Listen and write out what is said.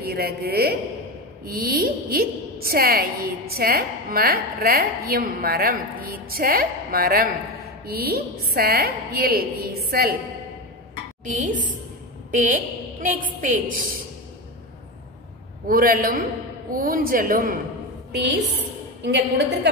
இறகு. ஈ இச்ச ஈச்ச ம ர இம் மரம் ஈச்ச மரம். ஈ ச இல் ஈசல். Please take next page. உரலும் ஊஞ்சலும். Please இங்க கொடுத்திருக்க.